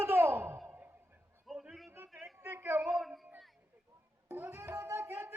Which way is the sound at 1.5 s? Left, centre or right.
Centre.